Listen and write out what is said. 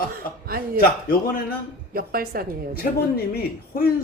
아니 자, 요번에는 역발상이에요. 채보님이 호인.